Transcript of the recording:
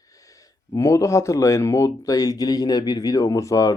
Modu hatırlayın. Modla ilgili yine bir videomuz vardı.